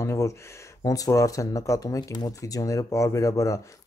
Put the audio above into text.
Քանի որ ոնց որ արդեն նկատում եք, իմ մոտ վիդեոները պարբերաբար է։